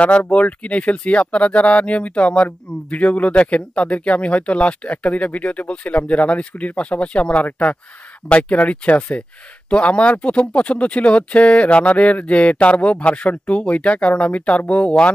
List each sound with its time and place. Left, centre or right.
0.0 s speech: left